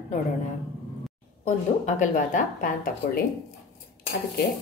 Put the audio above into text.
ನೋಡೋಣ. ಒಂದು ಅಗಲವಾದ ಪ್ಯಾನ್ ತಗೊಳ್ಳಿ. ಅದಕ್ಕೆ